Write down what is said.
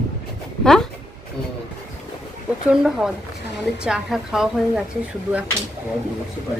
হ্যাঁ, প্রচণ্ড হাওয়া দিচ্ছে। আমাদের চা টা খাওয়া হয়ে গেছে, শুধু এখন।